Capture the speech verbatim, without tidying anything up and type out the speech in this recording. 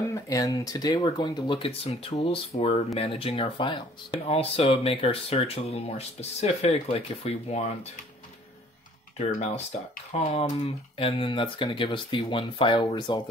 And today we're going to look at some tools for managing our files. We can also make our search a little more specific, like if we want dirmouse dot com, and then that's going to give us the one file result.